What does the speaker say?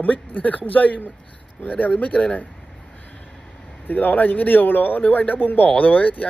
Mic không dây mà đeo cái mic ở đây này. Thì cái đó là những cái điều đó nếu anh đã buông bỏ rồi ấy, thì.